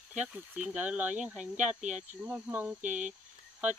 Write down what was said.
Thiab kuv txiv nkawd los yeej hais ncaj tias tsis muaj hmoo ces ho.